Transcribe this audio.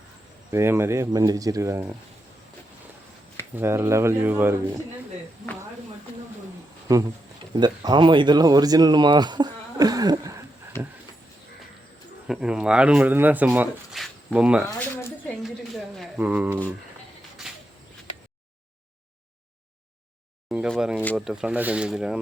இதே மாதிரி பண்ணி வச்சுருக்காங்க. வேறு லெவல் வியூவாக இருக்குது. இந்த ஆமாம், இதெல்லாம் ஒரிஜினலுமா. மாடு மட்டும்தான் சும்மா பொம்மை. மாடு மட்டும் செஞ்சிருக்காங்க. இங்கே பாருங்க, இங்கே ஒரு டிஃப்ரெண்ட்டாக செஞ்சு வச்சுருக்காங்க.